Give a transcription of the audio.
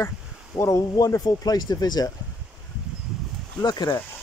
What a wonderful place to visit. Look at it.